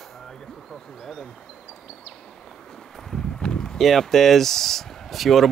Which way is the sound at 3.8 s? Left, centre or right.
Centre.